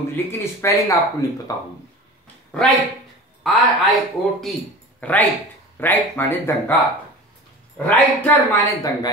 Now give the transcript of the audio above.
लेकिन स्पेलिंग आपको नहीं पता होगी। Riot, RIOT, riot, riot माने दंगा, राइटर माने दंगा।